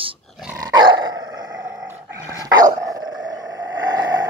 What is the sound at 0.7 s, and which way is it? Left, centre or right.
Dog, right.